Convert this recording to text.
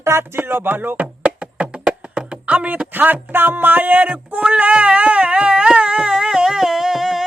ছিল ভালো, আমি থাকতাম মায়ের কুলে।